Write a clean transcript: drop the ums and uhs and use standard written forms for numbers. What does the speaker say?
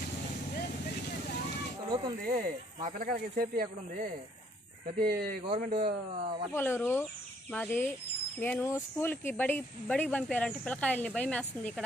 లోతుంది మా పిల్లకాయలకి సేఫ్టీ ఎక్కడుంది? ప్రతి గవర్నమెంట్ పోలూరు మాది. నేను స్కూల్కి బడికి పంపించాలంటే పిల్లకాయల్ని భయం వేస్తుంది ఇక్కడ.